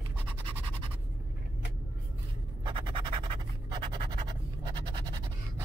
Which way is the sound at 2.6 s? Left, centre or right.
Right.